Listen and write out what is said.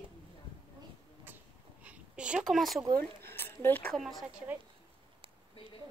Je commence au goal. Loïc commence à tirer.